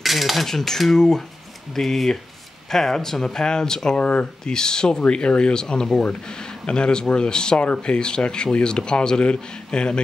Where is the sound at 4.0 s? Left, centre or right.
Left.